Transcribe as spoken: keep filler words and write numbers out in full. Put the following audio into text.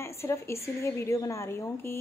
मैं सिर्फ इसीलिए वीडियो बना रही हूँ कि।